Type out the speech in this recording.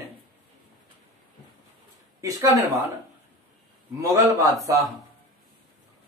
इसका निर्माण मुगल बादशाह।